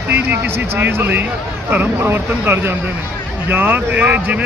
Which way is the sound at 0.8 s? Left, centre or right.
Right.